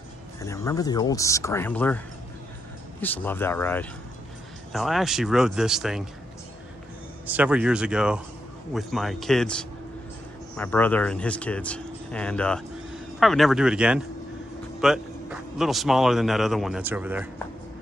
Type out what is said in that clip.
And then remember the old Scrambler? I used to love that ride. Now, I actually rode this thing several years ago with my kids, my brother and his kids, and probably never do it again, but a little smaller than that other one that's over there.